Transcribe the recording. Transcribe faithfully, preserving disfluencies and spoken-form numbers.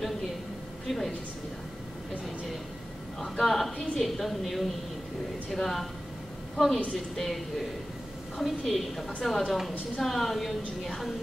이런 게 prebiotics입니다. 그래서 이제 아까 앞 페이지에 있던 내용이 그 제가 포항에 있을 때 그 committee, 그러니까 박사과정 심사위원 중에 한.